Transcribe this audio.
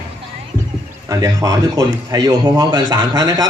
เดี๋ยวขอให้ทุกคนชัยโยพร้อมๆกัน 3 ครั้งนะครับ